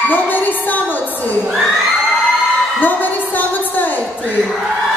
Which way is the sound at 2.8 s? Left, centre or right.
Left.